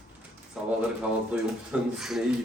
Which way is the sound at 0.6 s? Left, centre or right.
Centre.